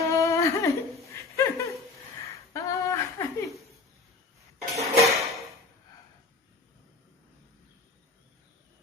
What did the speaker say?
Hi.